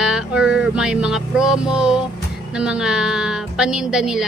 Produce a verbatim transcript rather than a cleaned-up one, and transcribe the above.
Or may mga promo na mga paninda nila.